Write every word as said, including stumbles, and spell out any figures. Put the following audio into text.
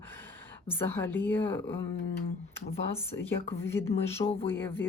взагалі ем, вас як відмежовує від.